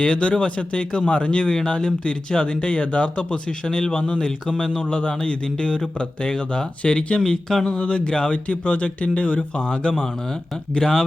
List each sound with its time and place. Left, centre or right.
0.0 s speech: left